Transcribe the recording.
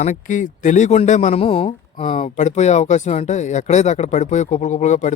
మనకి తెలియకుండే మనము పడిపోయే అవకాశం, అంటే ఎక్కడైతే అక్కడ పడిపోయే కుప్పలు కుప్పలుగా.